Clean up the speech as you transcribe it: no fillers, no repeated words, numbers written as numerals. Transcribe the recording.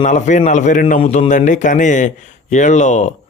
40, 42 అమ్ముతుందండి. కానీ వీళ్ళు